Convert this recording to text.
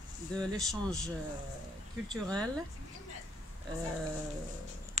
De l'échange culturel.